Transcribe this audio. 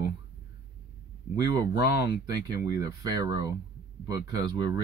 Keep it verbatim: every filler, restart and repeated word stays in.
We were wrong thinking we the Pharaoh because we're